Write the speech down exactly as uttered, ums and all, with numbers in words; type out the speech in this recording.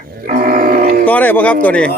ต่อได้บ่ครับตัวนี้